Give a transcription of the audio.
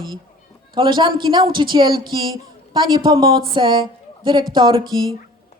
Koleżanki nauczycielki, panie pomoce, dyrektorki.